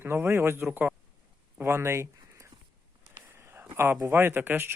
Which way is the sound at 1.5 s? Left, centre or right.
Right.